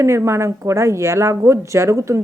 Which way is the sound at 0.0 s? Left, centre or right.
Right.